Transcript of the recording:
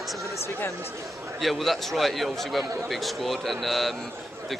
For this weekend. Yeah, well, that's right. Obviously, we haven't got a big squad, and the